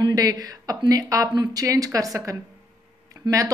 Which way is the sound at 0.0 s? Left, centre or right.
Right.